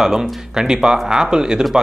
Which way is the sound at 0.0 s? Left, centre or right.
Centre.